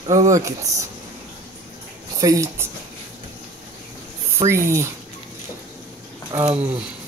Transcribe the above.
Oh look, it's Fate Free.